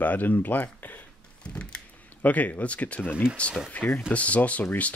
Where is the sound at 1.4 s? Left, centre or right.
Left.